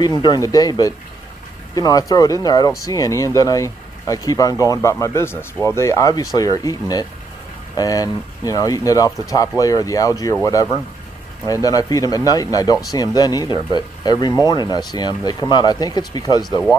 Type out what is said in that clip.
Feed them during the day, but you know, I throw it in there, I don't see any, and then I keep on going about my business. Well, they obviously are eating it, and you know, eating it off the top layer of the algae or whatever. And then I feed them at night, and I don't see them then either. But every morning I see them, they come out. I think it's because the water